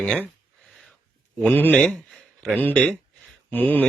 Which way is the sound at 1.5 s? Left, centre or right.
Left.